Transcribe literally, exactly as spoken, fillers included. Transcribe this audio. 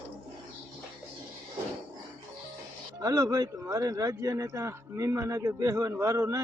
હાલો ભાઈ, તો મારે રાજ્યને ત્યાં મહેમાન આગળ બેહવાનો વારો ના.